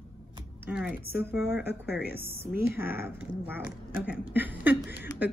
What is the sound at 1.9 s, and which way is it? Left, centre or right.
Speech, left.